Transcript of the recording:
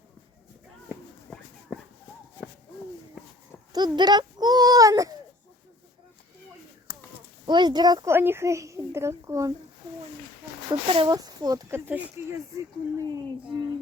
Тут дракон. Ось драконіха і дракон. Тут треба сфоткатись. Який язик у неї.